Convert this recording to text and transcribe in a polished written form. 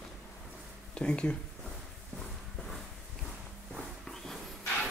Thank you.